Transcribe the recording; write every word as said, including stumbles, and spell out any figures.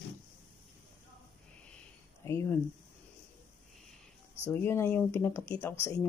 Ayun. So, yun na yung pinapakita ko sa inyo.